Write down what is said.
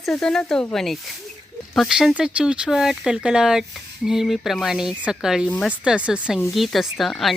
होतो ना तो पण एक पक्ष्यांचा चिवचिवाट, कलकलाट, नेहमीप्रमाणे सकाळी मस्त असं संगीत असतं आणि.